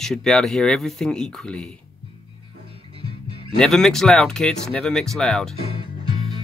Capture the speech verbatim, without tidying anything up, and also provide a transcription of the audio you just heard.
Should be able to hear everything equally. Never mix loud, kids, never mix loud.